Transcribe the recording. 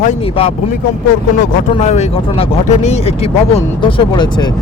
হয়নি বা ভূমিকম্পর কোনো ঘটনায় এই ঘটনা ঘটেনি, একটি ভবন ধসে পড়েছে।